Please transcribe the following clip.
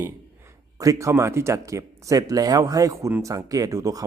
คลิกเข้ามาที่จัดเก็บ เสร็จแล้วให้คุณสังเกตดูตรงค